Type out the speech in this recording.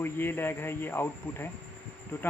ये लैग है, ये आउटपुट है। तो।